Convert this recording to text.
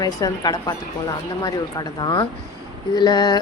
வயசில் வந்து கடை பார்த்து போகலாம், அந்த மாதிரி ஒரு கடை தான். இதில்.